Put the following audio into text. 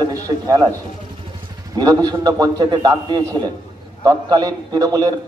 নিশ্চয়ই খেয়াল আছে, বিরোধী শূন্য পঞ্চায়েতে ডাক দিয়েছিলেন তৎকালীন তৃণমূলের।